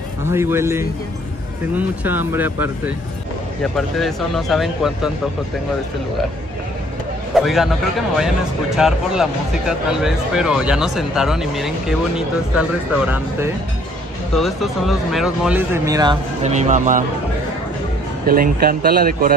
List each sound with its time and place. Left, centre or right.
0.2 s speech: centre
3.7 s speech: centre
7.3 s speech: centre; by 17.0 s right
18.2 s speech: right